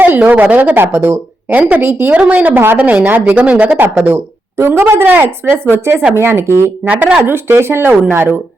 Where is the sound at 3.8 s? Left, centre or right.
Right.